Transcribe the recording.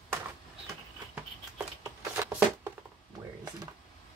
Where is he?